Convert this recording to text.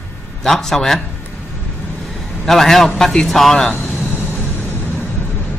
Đó, xong rồi á. Đó, bạn thấy không? Party nè.